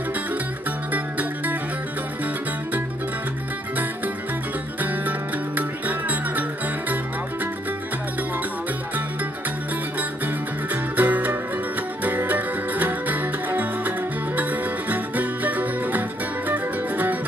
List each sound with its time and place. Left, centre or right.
0.9 s music: right
4.8 s music: right
9.9 s music: right